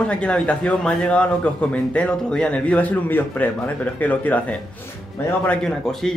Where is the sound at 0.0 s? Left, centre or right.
Centre.